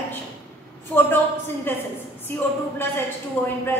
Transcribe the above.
Photosynthesis, CO2 plus H2O in